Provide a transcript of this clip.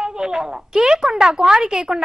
കേക്കുണ്ടാ, ക്വാരി കേക്കുണ്ടാ.